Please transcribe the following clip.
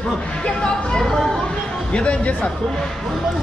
1 10.